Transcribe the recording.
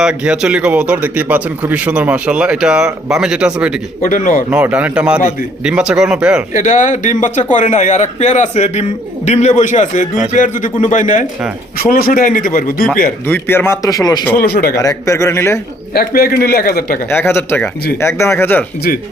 ঘিয়াচল্লি কবুতর দেখতেই পাচ্ছেন, খুবই সুন্দর মাশাআল্লাহ। এটা বামে যেটা আছে এটা কি? ওটা নর। নর, ডানেরটা মাদি। মাদি। ডিম বাচ্চা করানো পেয়ার? এটা ডিম বাচ্চা করে নাই, আর এক পেয়ার আছে ডিমলে বসে আছে। দুই পেয়ার যদি কোনো ভাই নেয় 1600 টাকায় নিতে পারবো, দুই পেয়ার। দুই পেয়ার মাত্র 1600। 1600 টাকা। আর এক পেয়ার করে নিলে? এক পেয়ার নিলে 1000 টাকা। 1000 টাকা। জি। একদম 1000। জি।